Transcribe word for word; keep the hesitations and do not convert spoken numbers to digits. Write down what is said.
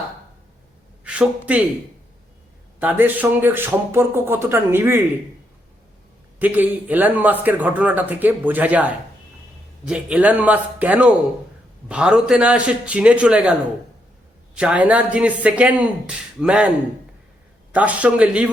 শক্তি, তাদের সঙ্গে সম্পর্ক কতটা নিবিড়, ঠিক এই এলন মাস্কের ঘটনাটা থেকে বোঝা যায় যে এলন মাস্ক কেন ভারতে না এসে চীনে চলে গেল। চায়নার যিনি সেকেন্ড ম্যান, তার সঙ্গে লিভ।